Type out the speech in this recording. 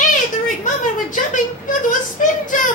Hey, at the right moment when jumping, you'll do a spin jump.